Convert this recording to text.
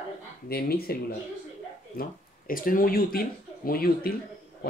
de mi celular, ¿no? Esto es muy útil, muy útil.